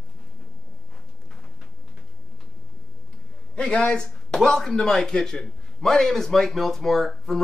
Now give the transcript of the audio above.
Hey guys, welcome to my kitchen. My name is Mike Miltimore from